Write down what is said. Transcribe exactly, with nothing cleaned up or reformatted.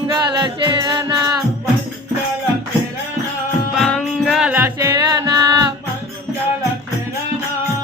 మంగళ శరణ, మంగళ శరణ. మంగళ చరణ. మంగళ చరణ.